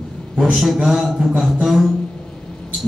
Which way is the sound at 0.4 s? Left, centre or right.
Centre.